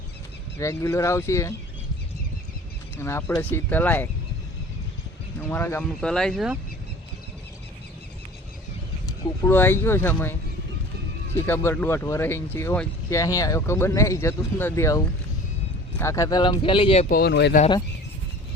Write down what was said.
Regular આવશે. અને આપણે સી તલાય, અમારા ગામનું તલાય છે. કુકડો આવી ગયો છે. અમે શી ખબર 1.5 વર્ષ ઇંચી હોય ક્યાં આવ્યો ખબર નહીં, જતું જ નથી આવું. આખા તલામ ફેલી જાય પવન હોય તારા.